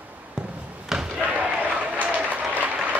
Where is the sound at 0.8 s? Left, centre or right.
Centre.